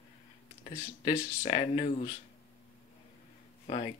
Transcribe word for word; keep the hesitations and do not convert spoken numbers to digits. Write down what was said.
This, this is sad news. Like,